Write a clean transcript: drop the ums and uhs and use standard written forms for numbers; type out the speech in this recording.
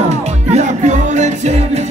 Ja biorę ciebie.